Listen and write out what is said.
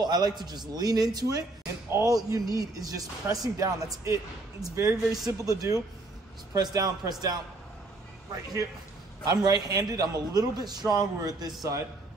I like to just lean into it, and all you need is just pressing down. That's it. It's very, very simple to do. Just press down, press down, right here. I'm right-handed. I'm a little bit stronger with this side.